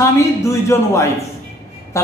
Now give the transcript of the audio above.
স্বামী, দুইজন ওয়াইফ।